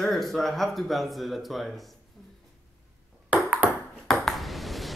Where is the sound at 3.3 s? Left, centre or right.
Centre.